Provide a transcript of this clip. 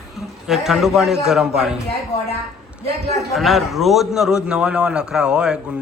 એક ઠંડુ પાણી, એક ગરમ પાણી. અને રોજ ને રોજ નવા નવા નખરા હોય.